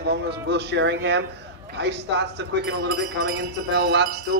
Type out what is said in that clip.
Long as Will Sheringham. Pace starts to quicken a little bit coming into Bell Lap. Still